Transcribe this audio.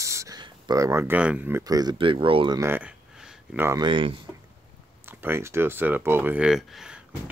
But like my gun plays a big role in that. You know what I mean? Paint still set up over here.